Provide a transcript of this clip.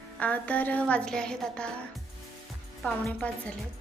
तर वाजले आहेत आता 4:45 झाले.